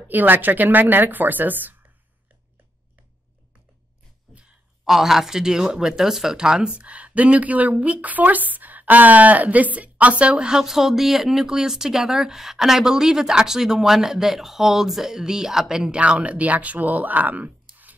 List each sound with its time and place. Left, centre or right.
0.1 s speech: right
4.8 s speech: centre
16.0 s speech: right